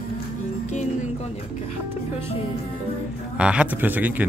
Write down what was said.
인기 있는 건 이렇게 하트 표시. 아, 하트 표시 인기.